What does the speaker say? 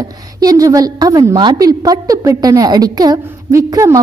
என்றவள் அவன் மார்பில் பட்டு பெட்டன அடிக்க விக்ரம்.